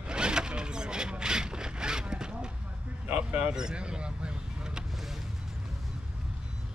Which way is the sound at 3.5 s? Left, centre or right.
Right.